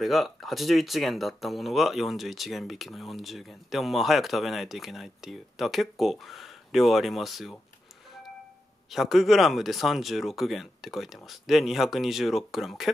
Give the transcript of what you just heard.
れが81元だったものが41元引きの40元。でもまあ早く食べないといけないっていう。だから結構量ありますよ。100g で36元って書いてます。で 226g。結